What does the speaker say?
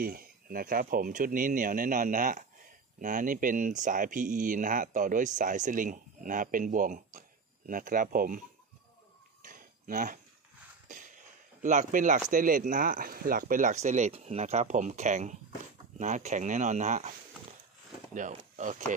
นะครับผมชุดนี้เหนียวแน่นอนนะฮะ นะนี่เป็นสาย PE นะฮะต่อด้วยสายสลิงนะเป็นบ่วง นะครับผม นะ หลักเป็นหลักสเตนเลสนะฮะหลักเป็นหลักสเตนเลสนะครับผมแข็ง นะแข็งแน่นอนนะฮะ เดี๋ยวโอเค